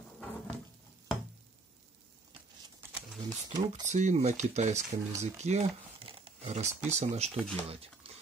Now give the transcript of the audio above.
В инструкции на китайском языке расписано, что делать.